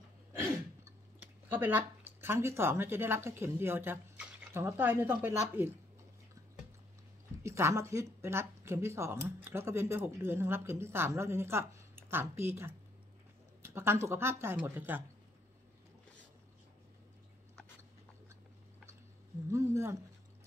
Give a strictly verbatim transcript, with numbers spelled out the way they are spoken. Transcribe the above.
ก็ไปรับครั้งที่สองนะจะได้รับแค่เข็มเดียวจ้ะของน้าต้อยนี่ต้องไปรับอีก อีกสามอาทิตย์ไปรับเข็มที่สองแล้วก็เว้นไปหกเดือนถึงรับเข็มที่สามแล้วทีนี้ก็สามปีจ้ะ ประกันสุขภาพจ่ายหมดเลยจ้ะ อืมเพื่อน